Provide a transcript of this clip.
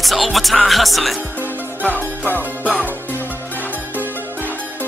To overtime hustling. Bow, bow, bow.